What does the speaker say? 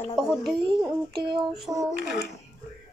Ako din, unti lang sa akin.